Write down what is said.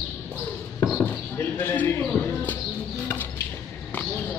दिल पे लेने की।